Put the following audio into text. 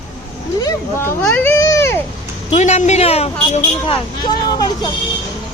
তুই নামবি না, তুই ওখানে থাক। চল আমার বাড়ি চল।